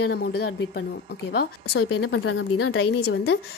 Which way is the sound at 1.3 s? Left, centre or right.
Left.